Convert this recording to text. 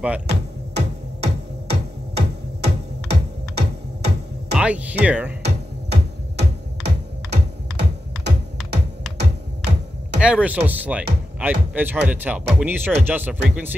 But I hear ever so slight. It's hard to tell, but when you start adjusting the frequency,